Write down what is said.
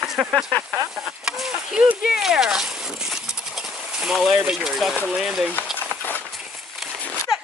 Huge air. Small air, but you stuck the landing.